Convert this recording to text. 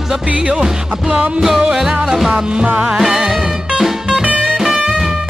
I feel I'm plumb going out of my mind.